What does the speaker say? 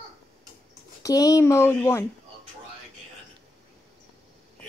Game mode 1.